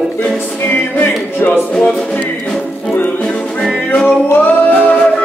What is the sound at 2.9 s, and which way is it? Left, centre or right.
Music, left.